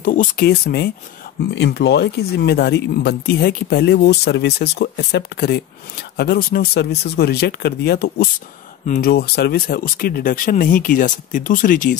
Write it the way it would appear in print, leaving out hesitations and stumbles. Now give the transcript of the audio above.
तो उस केस में एम्प्लॉय की जिम्मेदारी बनती है कि पहले वो उस सर्विसेज को एक्सेप्ट करे। अगर उसने उस सर्विसेज को रिजेक्ट कर दिया तो उस जो सर्विस है उसकी डिडक्शन नहीं की जा सकती। दूसरी चीज़।